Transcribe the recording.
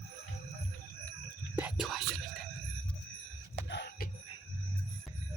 Thank you.